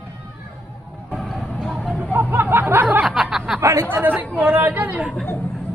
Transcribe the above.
Palit na si Mora dyan eh.